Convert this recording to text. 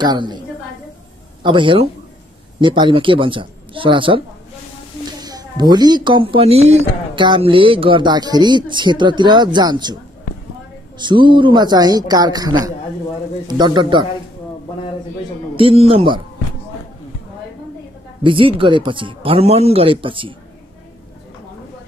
कारणले। अब हेरौँ नेपालीमा के भन्छ सरासर। भोलि कम्पनी कामले गर्दाखेरि क्षेत्रतिर जान्छु। सुरुमा चाहिँ कारखाना dot dot dot. 3 number visit गरेपछि, भ्रमण गरेपछि।